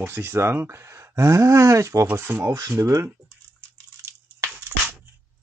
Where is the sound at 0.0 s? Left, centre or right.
Right.